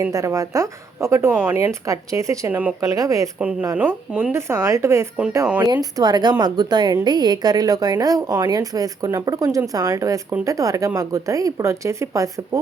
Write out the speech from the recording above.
తర్వాత ఒక 2 onions cut చేసి చిన్న ముక్కలుగా వేసుకుంటున్నాను. ముందు సాల్ట్ వేసుకుంటే ఆనియన్స్ త్వరగా మగ్గుతాయండి. ఏ కర్రీలోకైనా ఆనియన్స్ వేసుకున్నప్పుడు కొంచెం సాల్ట్ వేసుకుంటే త్వరగా మగ్గుతాయి. ఇప్పుడు వచ్చేసి పసుపు,